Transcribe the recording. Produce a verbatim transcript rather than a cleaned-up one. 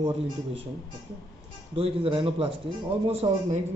Oral intubation. Okay, though it is a rhinoplasty, almost all ninety.